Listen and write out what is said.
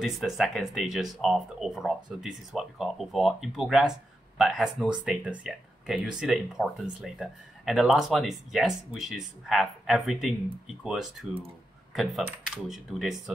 This is the second stages of the overall. So this is what we call overall in progress, but has no status yet. Okay, you see the importance later. And the last one is yes, which is have everything equals to confirm. So we should do this. So